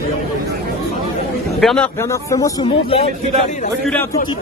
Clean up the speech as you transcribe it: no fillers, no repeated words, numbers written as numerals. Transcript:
Bernard, Bernard, fais-moi ce monde là. Reculez un tout petit.